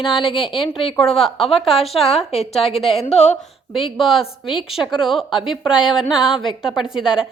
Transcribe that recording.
ಫಿನಾಲೆಗೆ entry ಕೊಡುವ ಅವಕಾಶ ಹೆಚ್ಚಾಗಿದೆ ಎಂದು ಬಿಗ್ ಬಾಸ್ ವೀಕ್ಷಕರು ಅಭಿಪ್ರಾಯವನ್ನ ವ್ಯಕ್ತಪಡಿಸಿದ್ದಾರೆ.